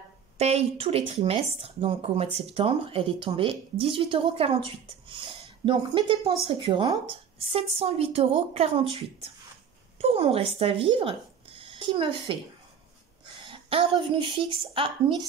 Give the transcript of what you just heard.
Paye tous les trimestres, donc au mois de septembre, elle est tombée 18,48 €. Donc mes dépenses récurrentes, 708,48 €. Pour mon reste à vivre, qui me fait un revenu fixe à